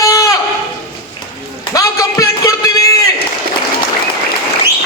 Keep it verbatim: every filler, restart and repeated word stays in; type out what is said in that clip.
ನಾವು ಕಂಪ್ಲೇಂಟ್ ಕೊಡ್ತೀವಿ.